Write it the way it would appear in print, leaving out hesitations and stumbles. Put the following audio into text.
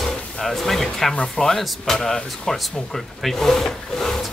It's mainly camera flyers, but it's quite a small group of people. So